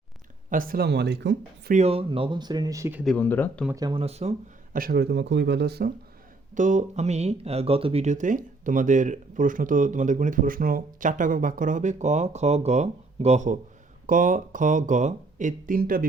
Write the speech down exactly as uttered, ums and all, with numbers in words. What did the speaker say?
আসসালামু আলাইকুম প্রিয় নবম শ্রেণীর শিক্ষার্থী বন্ধুরা, তোমরা কেমন আছো? আশা করি তোমরা খুবই ভালো আছো। তো আমি গত ভিডিওতে তোমাদের প্রশ্ন, তো তোমাদের গণিত প্রশ্ন চারটা ভাগ করা হবে, ক খ গ গ হ, ক খ গ এই তিনটা।